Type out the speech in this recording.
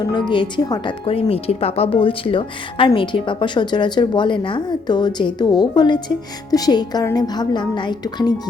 গিয়েছি। হঠাৎ করে মিঠির পাপা বলছিল, আর মিঠির পাপা সচরাচর বলে না, তো যেহেতু ও বলেছে তো সেই কারণে ভাবলাম না একটুখানি।